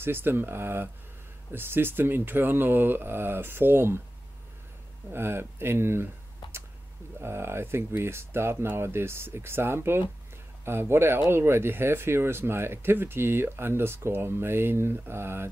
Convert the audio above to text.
System internal form. I think we start now this example. What I already have here is my activity underscore main.